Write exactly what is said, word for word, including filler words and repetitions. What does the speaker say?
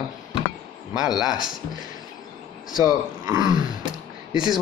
Malas. So this is.